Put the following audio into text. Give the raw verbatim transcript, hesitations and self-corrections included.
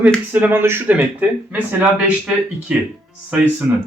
Etkisiz eleman da şu demekti. Mesela beşte iki sayısının.